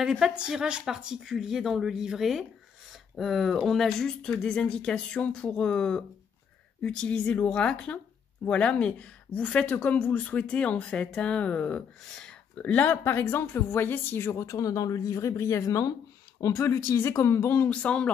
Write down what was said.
N'avait pas de tirage particulier dans le livret. On a juste des indications pour utiliser l'oracle. Voilà, mais vous faites comme vous le souhaitez en fait. Hein. Là, par exemple, vous voyez, si je retourne dans le livret brièvement, on peut l'utiliser comme bon nous semble.